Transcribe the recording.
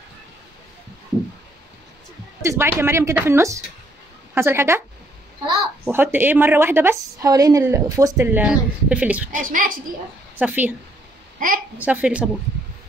حطي صباعك يا مريم كده في النص. حصل حاجة؟ خلاص. وحط إيه مرة واحدة بس حوالين في وسط الفلفل الأسود. ماشي ماشي دي. صفيها. إيه. صفي الصابون.